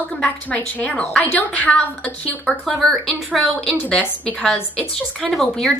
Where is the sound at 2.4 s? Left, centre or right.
Centre.